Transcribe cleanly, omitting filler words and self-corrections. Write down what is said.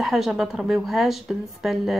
حاجة ما ترميوهاش. بالنسبة.